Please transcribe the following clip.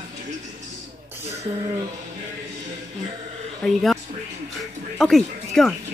So, are you gone? Okay, it's gone.